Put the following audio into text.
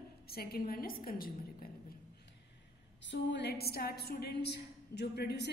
Second one is consumer equilibrium. So let's start students. जो producer